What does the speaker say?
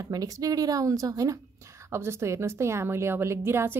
Mathematics बिग्रिरहेको हुन्छ, होइन? अब जस्तो हेर्नुहोस् त, यहाँ मैले अब लेखिदिरहेको छु।